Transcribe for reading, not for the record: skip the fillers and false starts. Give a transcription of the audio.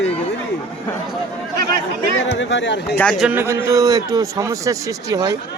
যার জন্য কিন্তু একটু সমস্যার সৃষ্টি হয়।